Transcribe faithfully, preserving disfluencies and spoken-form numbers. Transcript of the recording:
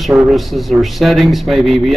Services or settings may be